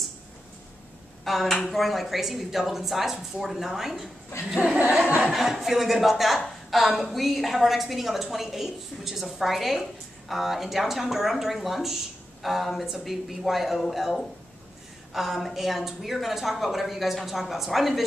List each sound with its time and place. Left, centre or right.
1.2 s speech: centre
4.3 s speech: left
5.2 s speech: centre